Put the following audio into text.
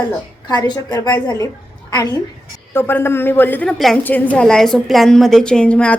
झालं, खारे शक्करपाळे झाले. आणि तोपर्यंत मम्मी बोलली होती ना, प्लॅन चेंज झाला आहे. सो प्लॅनमध्ये चेंज मग.